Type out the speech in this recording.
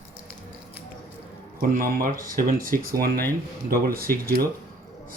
Phone number 7619660।